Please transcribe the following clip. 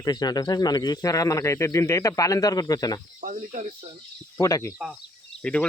కృష్ణ అంటే ఫ్రెండ్స్, మనకి చూసినారు కదా, మనకైతే దీని అయితే పాలు ఎంత వరకు పెట్టుకోవచ్చన్న? 10 లీటర్లు ఇస్తాను. పూటకి. ఇది కూడా.